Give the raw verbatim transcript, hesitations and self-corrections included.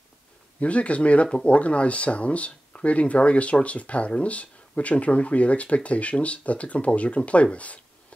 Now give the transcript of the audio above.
Music is made up of organized sounds, creating various sorts of patterns, which in turn create expectations that the composer can play with.